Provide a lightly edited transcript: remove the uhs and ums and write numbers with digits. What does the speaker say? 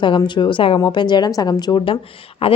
సగం ఓపెన్ చేయడం, సగం చూడడం అదే.